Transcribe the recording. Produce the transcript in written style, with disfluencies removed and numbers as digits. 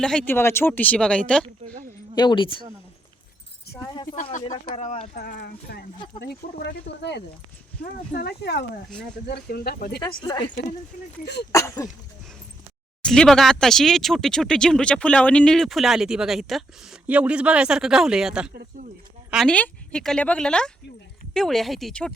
आहे ती बघा छोटीशी, बघा इथं एवढीच. काय ह्या सोनालीला करावं आता, काय नाही. आता ही कुठवर तिथवर जायचं. हा, चला की आवं. नाही तर जर दाखवा दे. असली बघा आताशी छोटी छोटी झेंडूच्या फुलावर निळी फुलं आली ती बघा इथं. एवढीच बघायसारखं गावलंय आता. आणि हिकल्या बघल्याला पिवळे आहे ती छोटी.